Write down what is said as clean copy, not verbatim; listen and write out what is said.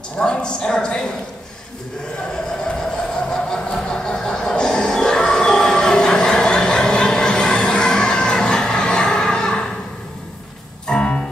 Tonight's entertainment.